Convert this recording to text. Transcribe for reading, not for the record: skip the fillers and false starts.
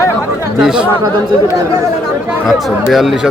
20। আচ্ছা, 42।